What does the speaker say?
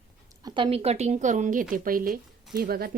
आता मी कटिंग करून घेते पहिले. हे बघा.